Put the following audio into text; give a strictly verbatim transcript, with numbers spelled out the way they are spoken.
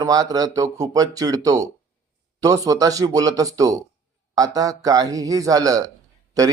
मात्र तो खूपच चिडतो. तो स्वतःशी बोलत असतो, आता काहीही झालं तरी.